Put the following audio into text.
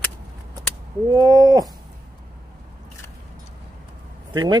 โอ้ ถึงไหม